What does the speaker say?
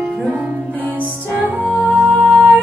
From the start.